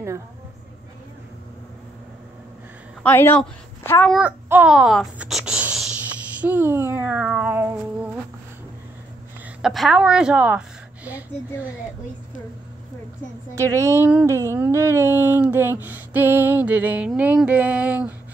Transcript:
I know. Power off. The power is off. You have to do it at least for 10 seconds. Ding, ding, ding, ding, ding, ding, ding, ding.